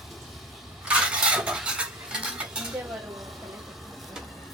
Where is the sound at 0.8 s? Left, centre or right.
Centre.